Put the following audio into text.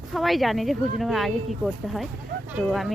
সবাই জানে যে ভুজনগর আগে কী করতে হয়। তো আমি।